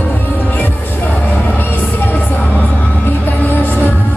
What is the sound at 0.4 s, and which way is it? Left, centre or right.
Music, left.